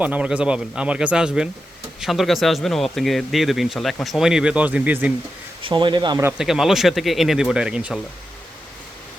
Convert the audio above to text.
আমার কাছে পাবেন, আমার কাছে আসবেন, শান্তর কাছে আসবেন, ও আপনাকে দিয়ে দেবে ইনশাল্লাহ। এক মাস সময় নেবে, 10 দিন 20 দিন সময় নেবে, আমরা আপনাকে মালয়েশিয়া থেকে এনে দেবো ডাইরেক্ট ইনশাল্লাহ।